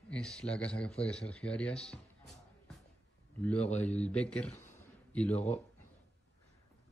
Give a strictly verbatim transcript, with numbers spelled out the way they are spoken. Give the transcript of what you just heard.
Es la casa que fue de Sergio Arias, luego de Judith Becker y luego.